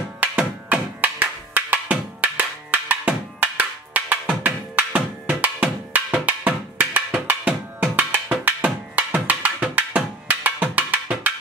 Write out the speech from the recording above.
(no speech)